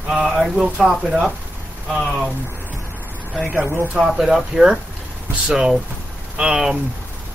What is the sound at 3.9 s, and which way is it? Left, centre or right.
Speech, centre.